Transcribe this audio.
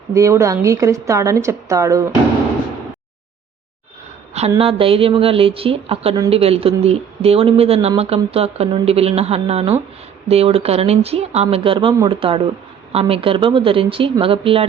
దేవుడు అంగీకరిస్తాడని చెప్తాడు. హన్నా ధైర్యముగా లేచి అక్కడి నుండి వెళ్తుంది. దేవుని మీద నమ్మకంతో అక్కడి నుండి వెళ్ళిన హన్నాను దేవుడు కరుణించి ఆమె గర్భం ముడతాడు. ఆమె గర్భము ధరించి మగపిల్లాడి.